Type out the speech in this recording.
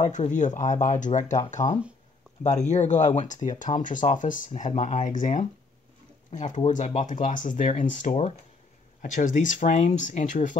Product review of EyeBuyDirect.com. About a year ago, I went to the optometrist's office and had my eye exam. Afterwards, I bought the glasses there in store. I chose these frames, anti-reflective.